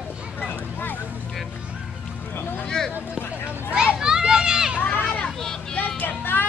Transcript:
Let's get.